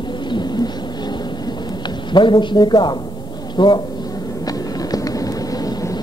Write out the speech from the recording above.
Своим ученикам, что